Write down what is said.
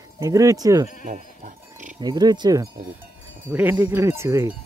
Negruțu! Negruțu! Băi, Negruțu, băi!